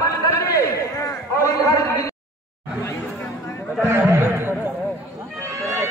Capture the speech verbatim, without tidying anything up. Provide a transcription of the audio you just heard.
और इधर।